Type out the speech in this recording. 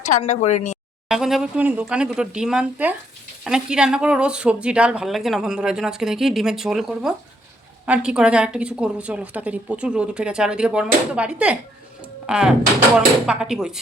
ঠান্ডা করে নিয়ে। এখন যাবো একটুখানি দোকানে দুটো ডিম আনতে। মানে কী রান্না করবো, রোজ সবজি ডাল ভালো লাগছে না বন্ধুরা, এই জন্য আজকে দেখি ডিমের ঝোল করবো। আর কি করা যায়, একটা কিছু করবো, চলো তাড়াতাড়ি। প্রচুর রোদ উঠে গেছে। আর ওইদিকে বড়মশাই তো বাড়িতে, আর বড়মশাই পাকাটি বইছে।